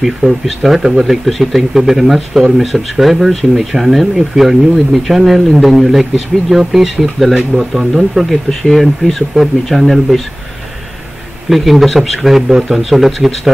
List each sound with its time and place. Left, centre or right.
0.2 s speech: right
0.7 s speech: centre
8.3 s speech: centre
11.4 s speech: centre